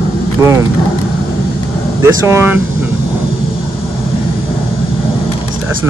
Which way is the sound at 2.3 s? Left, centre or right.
Centre.